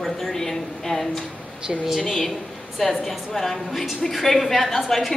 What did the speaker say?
4:30, and Janine says, guess what, I'm going to the Crave event. That's why I couldn't.